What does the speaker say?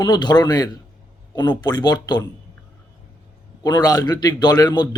কোনো ধরনের কোনো পরিবর্তন কোনো রাজনৈতিক দলের মধ্যে।